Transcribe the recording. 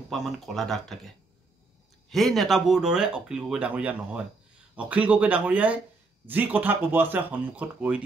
সোপামান ক'লা দাগ থাকে। সেই নেতাবোৰৰ দৰে অখিল গগৈ ডাঙৰীয়া নহয়। অখিল গগৈ ডাঙৰীয়াই যি কথা ক'ব আছে সন্মুখত কৈ।